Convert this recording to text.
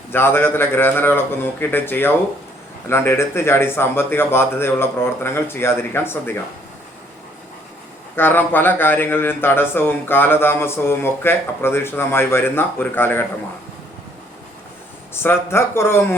ജാതകത്തിലെ ഗ്രഹനിലകളൊക്കെ നോക്കിയിട്ടേ ചെയ്യാവൂ. അല്ലാണ്ട് എടുത്തു ചാടി സാമ്പത്തിക ബാധ്യതയുള്ള പ്രവർത്തനങ്ങൾ ചെയ്യാതിരിക്കാൻ ശ്രദ്ധിക്കണം. കാരണം പല കാര്യങ്ങളിലും തടസ്സവും കാലതാമസവും ഒക്കെ അപ്രതീക്ഷിതമായി വരുന്ന ഒരു കാലഘട്ടമാണ്. ശ്രദ്ധക്കുറവ്.